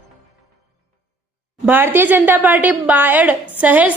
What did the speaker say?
Bharatiya Janata party Bayad શહેર.